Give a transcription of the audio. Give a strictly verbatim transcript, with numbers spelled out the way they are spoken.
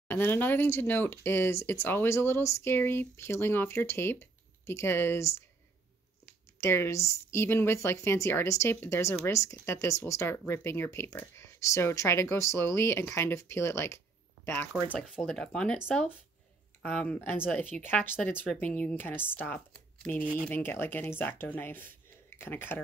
And then another thing to note is it's always a little scary peeling off your tape because there's, even with like fancy artist tape, there's a risk that this will start ripping your paper. So try to go slowly and kind of peel it like backwards, like fold it up on itself. Um, and so if you catch that it's ripping, you can kind of stop, maybe even get like an X-Acto knife, kind of cut